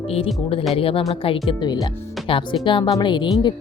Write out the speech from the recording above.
എരി കൂടുതലായിരിക്കും, അപ്പോൾ നമ്മൾ കഴിക്കത്തുമില്ല. ക്യാപ്സിക്കം ആകുമ്പോൾ നമ്മൾ എരിയും.